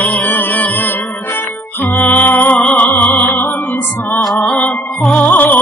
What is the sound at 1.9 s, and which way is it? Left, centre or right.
Music, left.